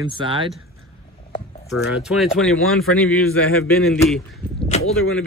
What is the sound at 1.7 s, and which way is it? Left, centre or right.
Speech, centre.